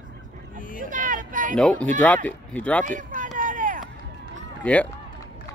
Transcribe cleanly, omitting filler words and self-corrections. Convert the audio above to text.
You got it, baby. Nope, he dropped it. He dropped it. Yep.